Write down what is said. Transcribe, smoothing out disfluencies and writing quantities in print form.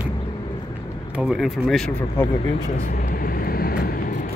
Public information for public interest.